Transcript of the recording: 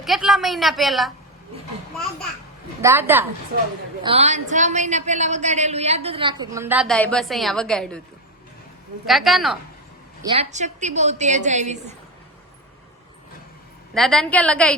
કેટલા મહિના પહેલા? દાદા. હા, 6 મહિના પહેલા વગાડેલું યાદ જ રાખે કે મને દાદાએ બસ અહીંયા વગાડ્યું હતું. કાકાનો યાદ શક્તિ બહુ તેજ આવી છે. દાદાને કે લગાઈ.